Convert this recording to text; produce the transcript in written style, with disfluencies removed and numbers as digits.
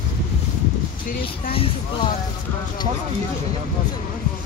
Перестаньте плакать, пожалуйста.